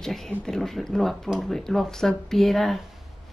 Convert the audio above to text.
Mucha gente lo supiera.